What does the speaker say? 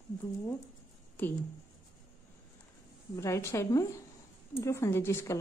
2 3। Right side में जो फंदे जिस कलर।